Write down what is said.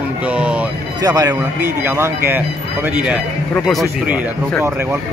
Appunto sia fare una critica ma anche, come dire, costruire, proporre qualcosa.